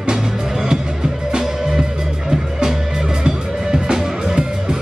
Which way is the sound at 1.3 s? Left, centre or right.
Centre.